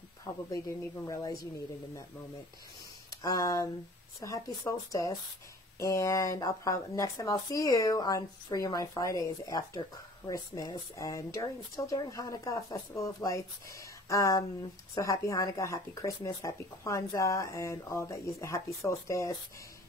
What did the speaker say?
Probably didn't even realize you needed in that moment. So happy solstice. And I'll probably, next time I'll see you on Free Your Mind Friday is after Christmas and still during Hanukkah, Festival of Lights. So happy Hanukkah, happy Christmas, happy Kwanzaa, and all that you, happy solstice.